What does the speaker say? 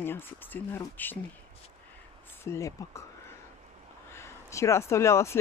Меня собственноручный слепок. Вчера оставляла слепок.